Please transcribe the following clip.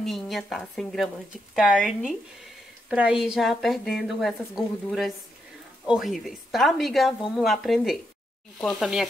Tá? 100 gramas de carne, pra ir já perdendo essas gorduras horríveis, tá, amiga? Vamos lá aprender. Enquanto a minha